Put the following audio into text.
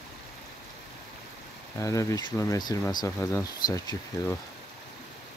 Hələ 1 kilometr məsafədən su çəkib.